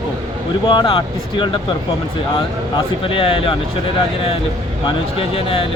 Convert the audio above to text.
ഒരുപാട് ആർട്ടിസ്റ്റുകളുടെ പെർഫോമൻസ്, ആസിഫ് അലി ആയാലും അനശ്വര രാജനായാലും മനോജ് കെ ജയനായാലും.